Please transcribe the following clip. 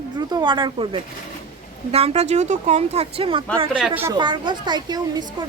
দ্রুত অর্ডার করবেন। দামটা যেহেতু কম থাকছে, মাত্র 100 টাকা পার গজ, তাই কেউ মিস করবেন।